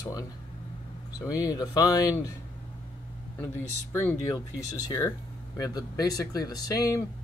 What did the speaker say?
One. So we need to find one of these Springdeal pieces here. We have basically the same